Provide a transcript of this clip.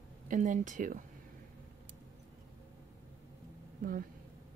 And then 2. Well,